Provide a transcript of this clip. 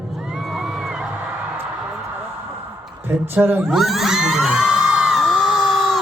배차랑 유엔빌리지를.